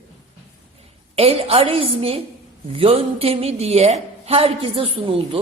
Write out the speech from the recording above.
El Arezmi yöntemi diye herkese sunuldu.